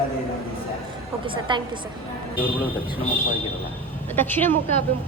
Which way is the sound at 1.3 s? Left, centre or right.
Centre.